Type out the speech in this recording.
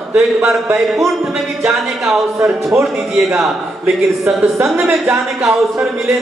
तो एक बार वैकुंठ में भी जाने का अवसर छोड़ दीजिएगा, लेकिन सत्संग में जाने का अवसर मिले।